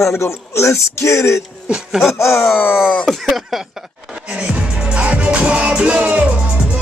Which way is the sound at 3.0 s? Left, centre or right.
Centre.